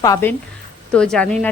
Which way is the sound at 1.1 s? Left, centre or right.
Centre.